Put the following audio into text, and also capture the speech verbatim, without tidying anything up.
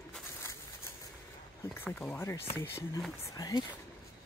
Looks like a water station outside.